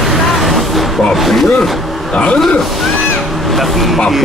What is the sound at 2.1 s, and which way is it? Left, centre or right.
Speech, centre.